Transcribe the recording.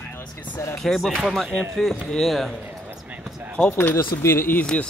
Right, let's get set up. Cable for my input? Yeah. Yeah, let's make this happen. Hopefully this will be the easiest.